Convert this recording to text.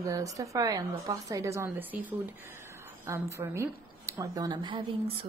The stir fry and the pasta. He doesn't want the seafood for me, like the one I'm having. So.